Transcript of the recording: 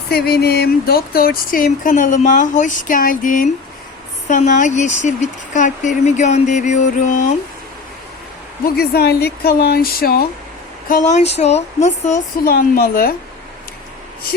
Sevenim, Doktor Çiçeğim kanalıma hoş geldin. Sana yeşil bitki kalplerimi gönderiyorum. Bu güzellik kalanşo. Kalanşo nasıl sulanmalı?